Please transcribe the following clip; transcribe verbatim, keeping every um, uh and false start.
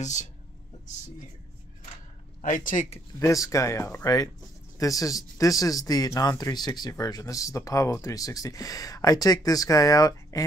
Let's see here. I take this guy out, right? This is this is the non three sixty version. This is the Pavo three sixty. I take this guy out and